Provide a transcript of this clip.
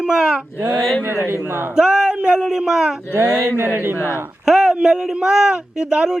માં. જય મેલડીમાં. જય મેલડીમાં. જય મેલડીમાં. હે મેલડીમાં, એ દારૂ.